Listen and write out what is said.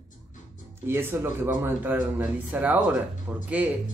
Y eso es lo que vamos a entrar a analizar ahora. ¿Por qué?